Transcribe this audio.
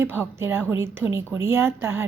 ভক্তেরা হরিধ্বনি করিয়া তাহার।